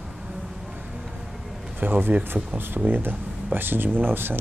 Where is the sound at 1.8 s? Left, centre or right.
Right.